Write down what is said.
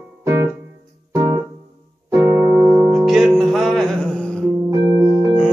Getting higher.